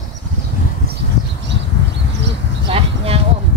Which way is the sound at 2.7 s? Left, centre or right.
Right.